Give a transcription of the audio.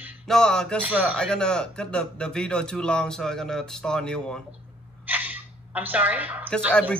No, 'cause I gonna cut the video too long, so I'm gonna start a new one. I'm sorry? 'Cause I